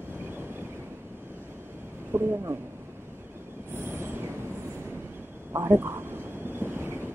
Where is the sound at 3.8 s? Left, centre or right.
Right.